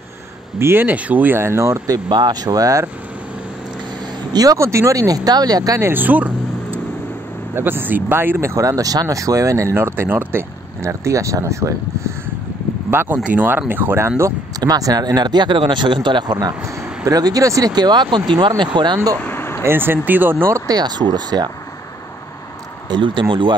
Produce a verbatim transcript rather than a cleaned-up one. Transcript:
Viene lluvia del norte, va a llover. Y va a continuar inestable acá en el sur. La cosa es así, va a ir mejorando, ya no llueve en el norte-norte. En Artigas ya no llueve. Va a continuar mejorando. Es más, en Artigas creo que no llovió en toda la jornada. Pero lo que quiero decir es que va a continuar mejorando en sentido norte a sur. O sea, el último lugar.